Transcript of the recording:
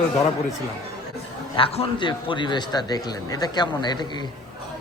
ধরা পড়েছিলাম। এখন যে পরিবেশটা দেখলেন এটা কেমন? এটা কি?